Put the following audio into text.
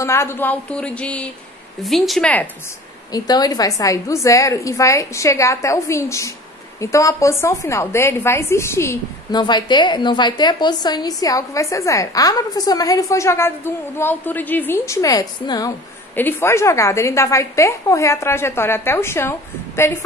De uma altura de 20 metros. Então, ele vai sair do zero e vai chegar até o 20. Então, a posição final dele vai existir. Não vai ter a posição inicial, que vai ser zero. Ah, mas professor, mas ele foi jogado de uma altura de 20 metros. Não. Ele foi jogado, ele ainda vai percorrer a trajetória até o chão para ele